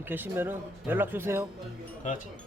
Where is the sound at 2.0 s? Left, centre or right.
Left.